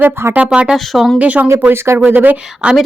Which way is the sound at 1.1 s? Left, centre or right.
Right.